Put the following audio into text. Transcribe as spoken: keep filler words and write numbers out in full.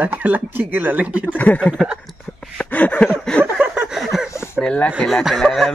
Kela kikila lagi. Nella kela kela.